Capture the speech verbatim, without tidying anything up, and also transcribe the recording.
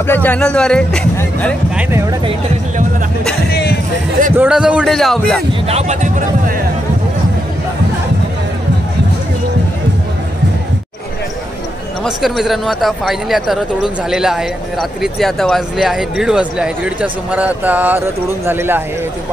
आपल्या चॅनलद्वारे. अरे काय नाही, एवढा काही इंटरनॅशनल लेवलला दाखवलं. थोडासा फुटेज आपला. गाव पातळीपर्यंत आहे. नमस्कार मित्रांनो, आता फायनली आता रथ ओढून झालेला आहे आणि रात्रीचे आता वाजले आहे दीड वाजले आहे. दीडच्या सुमारास आता रथ ओढून झालेला आहे. ते.